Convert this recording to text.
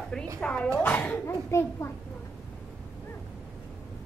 Three tiles. Not a big white one.